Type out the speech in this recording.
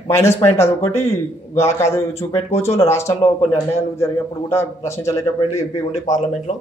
Minus point అదొకటి కాదు చూపెట్టుకోవచ్చు. రాష్ట్రంలో కొన్ని అన్యాయాలు జరిగినప్పుడు కూడా ప్రశ్నించలేకపోయిండు ఎంపీ ఉండి పార్లమెంట్లో.